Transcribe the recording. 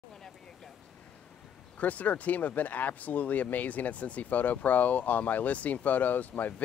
Chris and her team have been absolutely amazing at Cincy Fotopro on my listing photos, my